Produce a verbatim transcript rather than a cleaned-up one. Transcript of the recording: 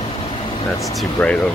That's too bright over.